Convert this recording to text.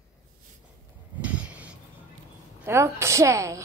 Okay.